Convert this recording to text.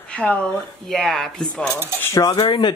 Hell yeah, people. Strawberry.